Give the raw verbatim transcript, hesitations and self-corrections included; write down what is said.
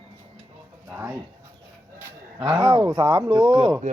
ได้ อ้าวสามรู เกือบเกือบ